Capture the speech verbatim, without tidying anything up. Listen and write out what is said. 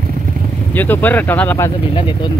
YouTuber Donat delapan sembilan ditun.